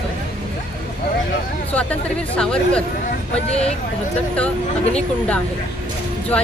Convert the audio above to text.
स्वातंत्र्यवीर सावरकर म्हणजे एक धगधगतं अग्निकुंड आहे.